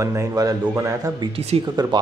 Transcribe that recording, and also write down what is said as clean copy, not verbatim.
19 वाला लो बनाया था। बीटीसी का अगर बात